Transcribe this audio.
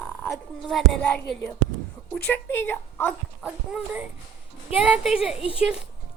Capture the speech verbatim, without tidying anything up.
Aklımıza neler geliyor? Uçak deyince ak- aklımıza gelen tek şey iki yüz.